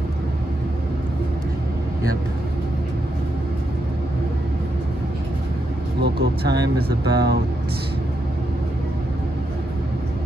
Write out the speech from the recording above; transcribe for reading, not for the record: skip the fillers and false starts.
Yep. Local time is about